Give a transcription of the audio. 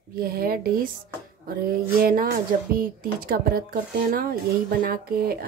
ये है डिश। और ये ना जब भी तीज का व्रत करते हैं ना, यही बना के।